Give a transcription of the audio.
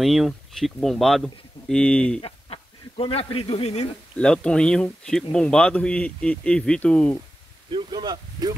Chico Bombado e... Como é o apelido do menino? Léo Toninho, Chico Bombado e Vitor. E o cama.